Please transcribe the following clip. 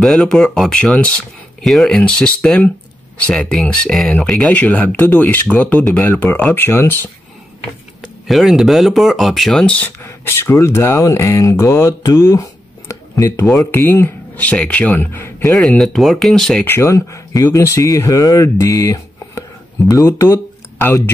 Developer options here in system settings. And okay guys, you'll have to do is go to developer options. Here in developer options, scroll down and go to networking section. Here in networking section, you can see here the Bluetooth audio.